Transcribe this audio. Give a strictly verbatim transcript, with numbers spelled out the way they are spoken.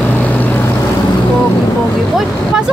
Pogi, pogi. Uy, pasok.